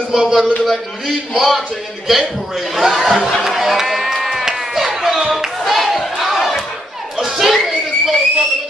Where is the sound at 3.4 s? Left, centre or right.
Centre.